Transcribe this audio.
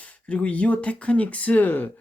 그리고 이오테크닉스.